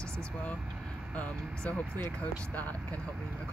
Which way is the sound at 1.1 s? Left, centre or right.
Left.